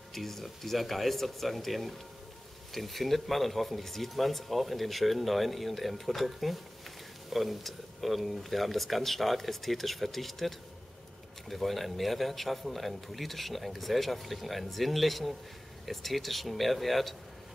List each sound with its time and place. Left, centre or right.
0.1 s speech: centre